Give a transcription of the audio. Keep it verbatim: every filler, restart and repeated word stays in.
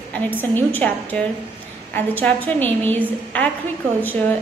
And it's a new chapter, and the chapter name is Agriculture.